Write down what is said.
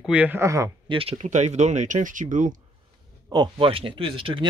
Aha, jeszcze tutaj w dolnej części był... O, właśnie, tu jest jeszcze gniazdo.